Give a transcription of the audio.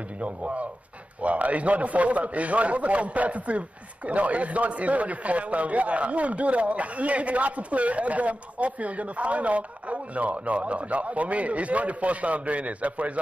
Young. Wow. It's not the first time. It's not the first competitive. No, it's not. It's not the first time. Yeah, you won't do that. If you have to play Edem Offiong in the final. No. For me, it's not the first time I'm doing this. For example.